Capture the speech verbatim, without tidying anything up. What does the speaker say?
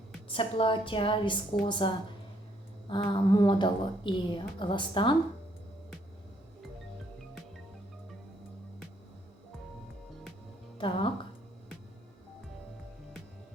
Це плаття, віскоза, модал і еластан. Так.